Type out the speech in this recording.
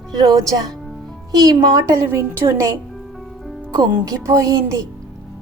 రోజా ఈ మాటలు వింటూనే కుంగిపోయింది.